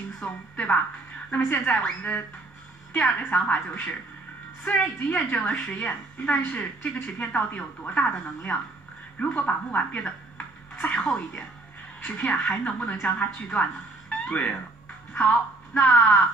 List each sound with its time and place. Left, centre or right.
0.2 s a woman's voice: left
9.2 s a woman's voice: left
10.3 s television: centre
12.0 s a woman's voice: left